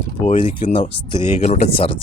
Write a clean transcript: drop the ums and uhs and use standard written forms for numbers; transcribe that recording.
പോയിരിക്കുന്ന സ്ത്രീകളുടെ ചർച്ച.